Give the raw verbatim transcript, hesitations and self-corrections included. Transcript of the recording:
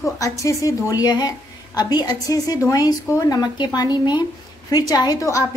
को अच्छे से धो लिया है। अभी अच्छे से धोएं इसको नमक के पानी में, फिर चाहे तो आप।